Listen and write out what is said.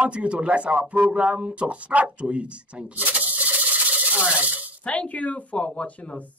Want you to like our program, subscribe to it. Thank you. All right. Thank you for watching us.